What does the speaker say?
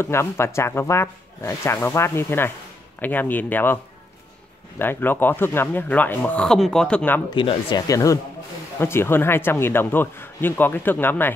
Ngắm và chạc nó vát. Đấy, chạc nó vát như thế này. Anh em nhìn đẹp không? Đấy, nó có thước ngắm nhé. Loại mà không có thước ngắm thì nó rẻ tiền hơn, nó chỉ hơn 200.000 đồng thôi. Nhưng có cái thước ngắm này.